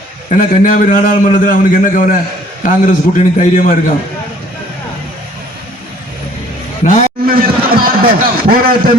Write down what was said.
ஏன்னா கன்னியாகுமரி நாடாளுமன்றத்தில் அவனுக்கு என்ன கவலை? காங்கிரஸ் கூட்டணி தைரியமா இருக்கான். போராட்டம்.